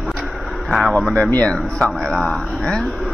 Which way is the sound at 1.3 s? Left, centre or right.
Centre.